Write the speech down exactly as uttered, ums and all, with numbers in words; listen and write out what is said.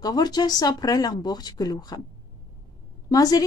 Հարկավոր չէ սափրել ամբողջ գլուխը։ Մազերի։